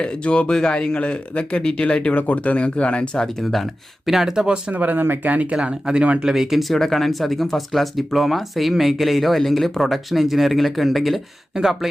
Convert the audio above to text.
Job കാര്യങ്ങൾ ഇതൊക്കെ detail ആയിട്ട് ഇവിടെ കൊടുത്തത് നിങ്ങൾക്ക് കാണാൻ സാധിക്കുന്നതാണ്. പിന്നെ അടുത്ത പോസ്റ്റ് എന്ന് പറയുന്നത് മെക്കാനിക്കലാണ്. അതിന് വേണ്ടിയിട്ടുള്ള വേക്കൻസി ഇവിടെ കാണാൻ സാധിക്കും. First class diploma same മേഖലയിലോ അല്ലെങ്കിൽ പ്രൊഡക്ഷൻ എഞ്ചിനീയറിംഗിലൊക്കെ ഉണ്ടെങ്കിൽ നിങ്ങൾക്ക് അപ്ലൈ.